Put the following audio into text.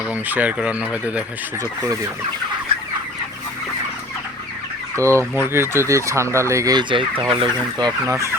এবং শেয়ার করে অন্য ভাইদের দেখার সুযোগ করে দিবেন। তো মুরগির যদি ঠান্ডা লেগেই যায় তাহলে কিন্তু আপনার